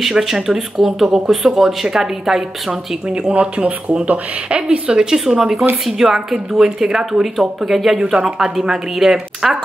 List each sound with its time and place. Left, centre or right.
0.0 s speech: centre
3.1 s speech: right; by 8.0 s centre
8.0 s speech: centre